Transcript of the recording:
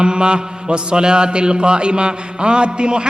വസ്സലാത്തിൽ ഖായിമ ആതി.